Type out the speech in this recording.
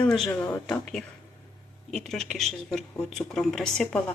Виложила отак їх і трошки ще зверху цукром присипала.